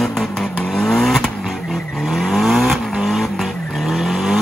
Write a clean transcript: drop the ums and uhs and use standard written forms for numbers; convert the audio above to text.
(no speech)